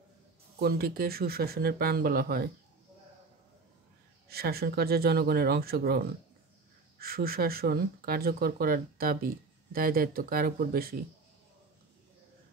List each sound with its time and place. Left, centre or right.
0.6 s speech: right
4.3 s speech: right